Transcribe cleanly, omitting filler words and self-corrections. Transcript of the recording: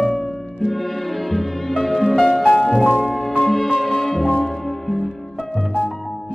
(no speech)